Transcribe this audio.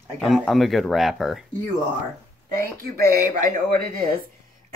I got it. I'm a good rapper. You are. Thank you, babe. I know what it is.